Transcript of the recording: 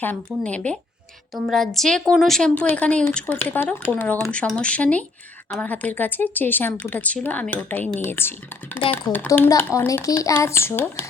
Shampoo নেবে। তোমরা যে কোনো শ্যাম্পু এখানে ইউজ করতে পারো, কোনো রকম সমস্যা নেই। আমার হাতের কাছে যে শ্যাম্পুটা ছিল আমি ওটাই নিয়েছি। দেখো, তোমরা অনেকেই আছো।